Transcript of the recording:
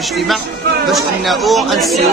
Lijtimaɛ bac annahu ad nessiwer.